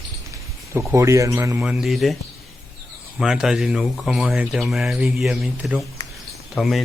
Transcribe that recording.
તો ખોડિયારમાન મંદિરે માતાજીનો હુકમ હે તે અમે આવી ગયા મિત્રો. તમે.